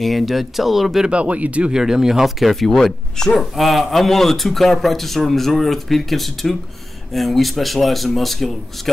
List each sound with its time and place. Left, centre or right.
0.0 s a man's voice: centre
1.0 s speech: right
1.7 s a man's voice: centre